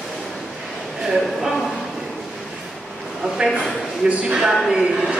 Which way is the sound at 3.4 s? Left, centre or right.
Right.